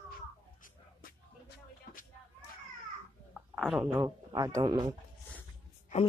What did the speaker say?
I don't know. I don't know. I'm